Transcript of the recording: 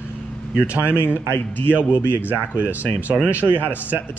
Your timing idea will be exactly the same. So I'm going to show you how to set the